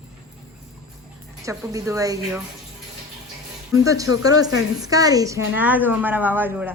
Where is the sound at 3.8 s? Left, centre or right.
Centre.